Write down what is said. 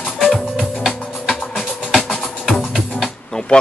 Não posso.